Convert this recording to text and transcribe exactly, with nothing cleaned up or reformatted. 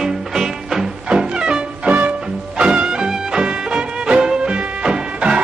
(no speech)